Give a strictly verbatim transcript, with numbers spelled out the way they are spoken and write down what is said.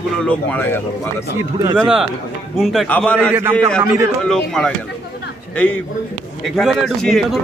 লোক মারা গেল বালাসোর। আবার আজকে এতগুলো লোক মারা গেল। এই এখানে এসেছি একটু।